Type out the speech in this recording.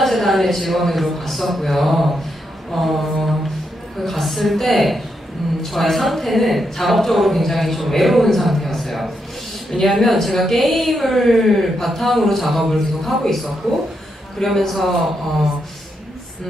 재단의 지원으로 갔었고요. 그 갔을 때 저의 상태는 작업적으로 굉장히 좀 외로운 상태였어요. 왜냐하면 제가 게임을 바탕으로 작업을 계속 하고 있었고, 그러면서